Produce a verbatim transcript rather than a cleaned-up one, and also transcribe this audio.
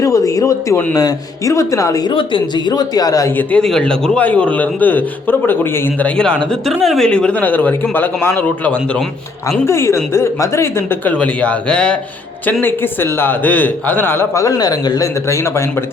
இருபது, இருபத்தி ஒன்று, இருபத்தி நாலு, இருபத்தி அஞ்சு, இருபத்தி ஆறு ஆகிய தேதிகளில் குருவாயூரிலிருந்து புறப்படக்கூடிய இந்த ரயிலானது திருநெல்வேலி விருதுநகர் வரைக்கும் வழக்கமான ரூட்டில் வந்துடும். அங்கே இருந்து மதுரை திண்டுக்கல் வழியாக சென்னைக்கு செல்லாது. அதனால் பகல் நேரங்களில் இந்த ட்ரெயினை பயன்படுத்தி.